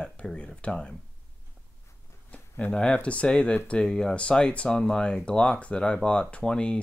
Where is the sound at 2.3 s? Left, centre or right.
Left.